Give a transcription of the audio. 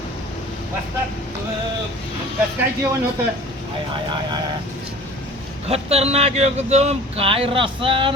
बसतात. कस काय जेवण होतं? I I I I, खतरनाक एकदम. काय रसा.